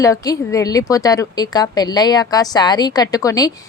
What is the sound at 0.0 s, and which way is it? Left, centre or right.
Speech, centre.